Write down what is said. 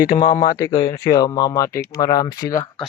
Dito mga matik, ayun siya, mga matik, marami sila.